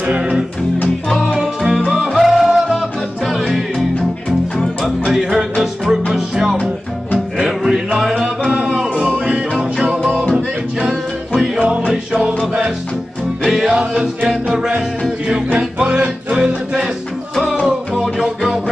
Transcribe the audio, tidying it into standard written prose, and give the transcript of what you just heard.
Folks never heard of the telly, but they heard the spruikers shout every night about. Oh, we don't show all the pictures, we only show the best. The others get the rest. You can put it to the test. So phone your girlfriend.